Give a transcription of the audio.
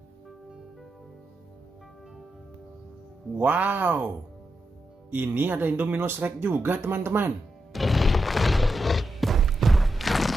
Wow, ini ada Indominus Rex juga teman-teman.